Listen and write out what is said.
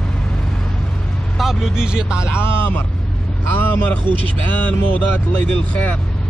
Tableau digital عامر عامر اخوتي، شبعان موضات، الله يدير الخير.